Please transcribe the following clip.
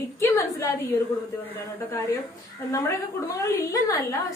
ശരിക്കും മനസ്സിലായത് ഈ ഒരു കുടുംബത്തിൽ വന്നിട്ടാണ് കേട്ടോ. കാര്യം നമ്മുടെയൊക്കെ കുടുംബങ്ങളിൽ ഇല്ലെന്നല്ല.